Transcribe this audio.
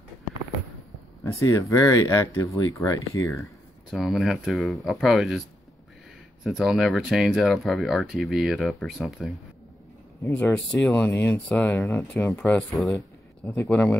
I see a very active leak right here. So I'm gonna have to, I'll probably just, since I'll never change that, I'll probably RTV it up or something. Here's our seal on the inside. I'm not too impressed with it. I think what I'm going